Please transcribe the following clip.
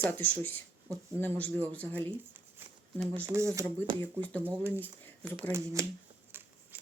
Писати щось. От неможливо взагалі. Неможливо зробити якусь домовленість з Україною.